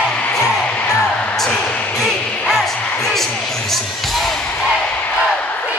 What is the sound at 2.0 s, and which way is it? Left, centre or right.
Music, centre.